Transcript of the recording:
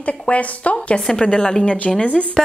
Questo, che è sempre della linea Genesis.